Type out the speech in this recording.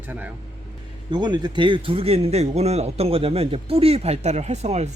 괜찮아요. 요거는 이제 두 개 있는데 요거는 어떤 거냐면 이제 뿌리 발달을 활성화를.